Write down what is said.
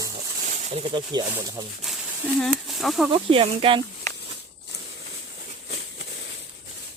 อันนี้ก็จะเขี่ยเอาหมดนะครับ อือฮะอ๋อเขาก็เขี่ยเหมือนกัน